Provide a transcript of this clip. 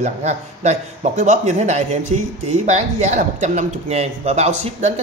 Lần ha. Đây, một cái bóp như thế này thì em chỉ bán với giá là 150.000 và bao ship đến.